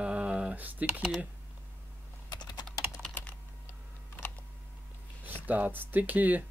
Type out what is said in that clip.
Sticky. Start Sticky.